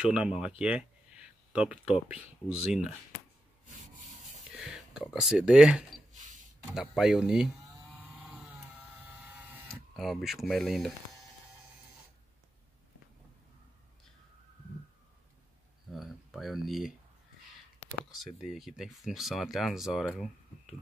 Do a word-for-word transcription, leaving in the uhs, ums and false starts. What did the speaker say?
Show na mão. Aqui é top, top. Usina. Toca C D da Pioneer. Ó, o bicho como é lindo. Ah, Pioneer. Toca C D aqui, tem função até umas horas, viu? Tudo.